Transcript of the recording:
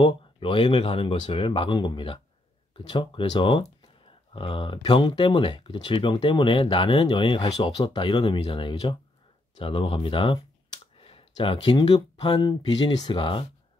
여행을 가는 것을 막은 겁니다. 그쵸? 그래서 병 때문에, 그죠? 질병 때문에 나는 여행을 갈 수 없었다. 이런 의미잖아요. 그죠? 자, 넘어갑니다. 자, 긴급한 비즈니스가.